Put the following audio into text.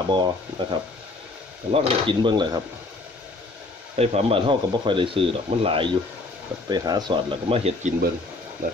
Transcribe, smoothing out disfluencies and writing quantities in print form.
บ่นะครับ ก็ลองเฮ็ดกินเบิ่งแหละครับ ไข่ผำบ้านเฮาก็บ่ค่อยได้ซื้อดอก มันหลายอยู่ ก็ไปหาสอดแล้วก็มาเฮ็ดกินเบิ่งนะ